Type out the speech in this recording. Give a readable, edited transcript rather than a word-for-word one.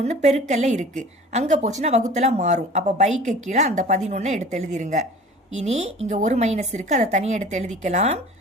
பெருக்கல்ல இருக்கு, அங்கே போச்சுன்னா வகுத்தலா மாறும். அப்போ பைக்கு கீழே அந்த 11 எடுத்து எழுதிருங்க. இனி இங்கே ஒரு மைனஸ் இருக்கு, அதை தனியாக எடுத்து எழுதிக்கலாம்.